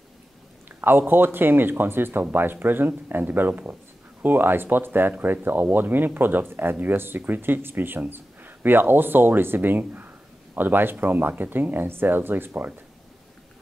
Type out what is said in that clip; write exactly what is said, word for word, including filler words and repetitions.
Our core team is consists of vice president and developers, who are experts that create award-winning products at U S security exhibitions. We are also receiving advice from marketing and sales experts.